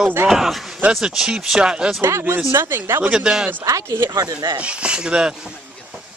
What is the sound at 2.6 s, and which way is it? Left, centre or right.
Speech, right.